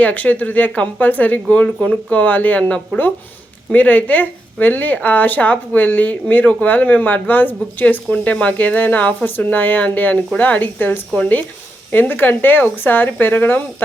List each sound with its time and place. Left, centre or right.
0.0 s a woman's voice: left